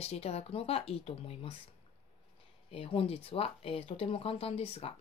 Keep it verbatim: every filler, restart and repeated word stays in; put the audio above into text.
していただくのがいいと思います。えー、本日は、えー、とても簡単ですが、